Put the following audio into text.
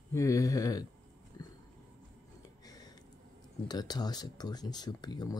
Yeah. The toxic potion should be.